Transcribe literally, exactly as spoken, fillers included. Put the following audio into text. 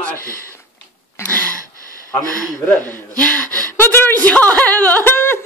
Är tyst. Han är livrädd där nere. Vad tror jag är då?